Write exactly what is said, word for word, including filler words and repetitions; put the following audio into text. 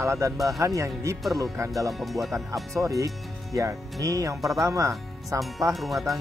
Alat dan bahan yang diperlukan dalam pembuatan Absorik yakni yang pertama, sampah rumah tangga.